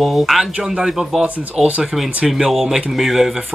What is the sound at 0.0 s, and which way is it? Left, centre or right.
Speech, centre.